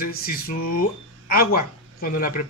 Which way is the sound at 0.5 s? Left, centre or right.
Left.